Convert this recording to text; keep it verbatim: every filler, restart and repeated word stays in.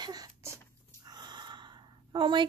That. Oh my